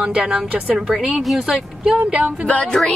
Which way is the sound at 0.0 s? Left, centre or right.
Right.